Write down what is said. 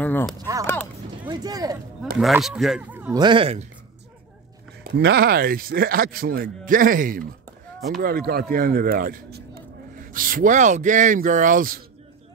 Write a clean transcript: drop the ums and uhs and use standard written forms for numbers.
Don't know. Oh, we did it. Nice get, Lynn. Nice. Excellent game. I'm glad we got the end of that. Swell game, girls.